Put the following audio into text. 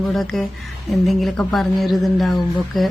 കൂടെ ഒക്കെ എന്തെങ്കിലുമൊക്കെ പറഞ്ഞൊരിതുണ്ടാവുമ്പോൾ ഒക്കെ.